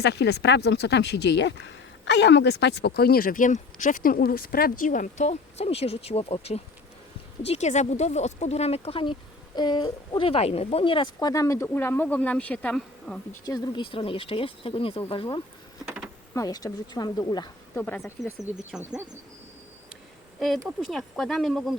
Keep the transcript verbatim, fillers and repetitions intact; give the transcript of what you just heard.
Za chwilę sprawdzą, co tam się dzieje, a ja mogę spać spokojnie, że wiem, że w tym ulu sprawdziłam to, co mi się rzuciło w oczy. Dzikie zabudowy od spodu ramek, kochani, yy, urywajmy, bo nieraz wkładamy do ula, mogą nam się tam, o widzicie, z drugiej strony jeszcze jest, tego nie zauważyłam. No jeszcze wrzuciłam do ula. Dobra, za chwilę sobie wyciągnę. Yy, bo później jak wkładamy, mogą